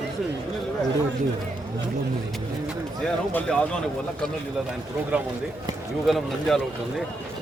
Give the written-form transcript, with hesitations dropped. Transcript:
నేను మళ్ళీ ఆదోని వల్ల కర్నూలు జిల్లాలో ఆయన ప్రోగ్రామ్ ఉంది, యువగళం నంద్యాల ఒకటి ఉంది.